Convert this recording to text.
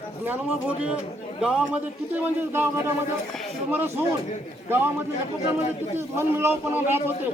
ज्ञानोबा भोगे गावामध्ये किती म्हणजे गावगाड्यामध्ये समरस होऊन गावामध्ये एकोप्यामध्ये किती मनमिळावपणा राहत होते.